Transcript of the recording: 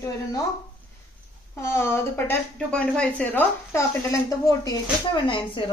വരുന്നു. ദുപ്പട്ട 2.50, ടോപ്പിന്റെ ലെങ്ത് 48, 790.